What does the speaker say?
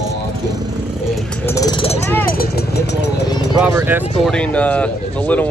And those guys because they didn't want to let any Robert escorting the little